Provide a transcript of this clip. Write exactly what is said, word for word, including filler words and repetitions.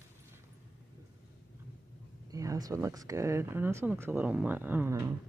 Yeah, this one looks good. Oh, this one looks a little much. I don't know.